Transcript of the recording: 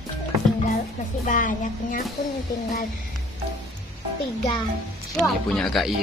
Tinggal masih banyak, punya aku nih tinggal 3. Ini punya Kak.